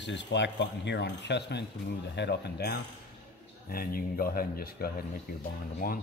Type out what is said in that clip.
This black button here on the Chessman to move the head up and down, and you can go ahead and just go ahead and make your bond one.